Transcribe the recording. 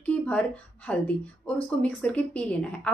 भर हल्दी और उसको मिक्स करके पी लेना है।